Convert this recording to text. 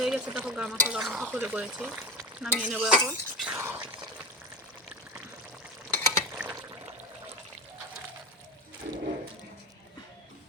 হয়ে গেছে, দেখো গামাখা গামাখা করে করেছি, নামিয়ে নেবো এখন।